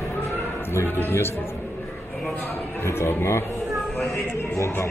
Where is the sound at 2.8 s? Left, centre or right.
Left.